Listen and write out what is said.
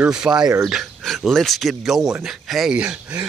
You're fired. Let's get going. Hey.